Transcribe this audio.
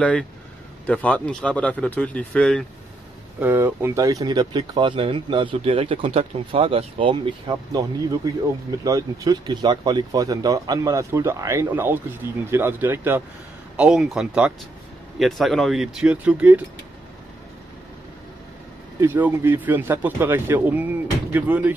Der Fahrtenschreiber darf hier natürlich nicht fehlen. Und da ist dann hier der Blick quasi nach hinten, also direkter Kontakt zum Fahrgastraum. Ich habe noch nie wirklich irgendwie mit Leuten Tschüss gesagt, weil die quasi dann da an meiner Schulter ein- und ausgestiegen sind, also direkter Augenkontakt. Jetzt zeige ich auch noch, wie die Tür zugeht. Ist irgendwie für einen Z-Bus-Bereich sehr ungewöhnlich.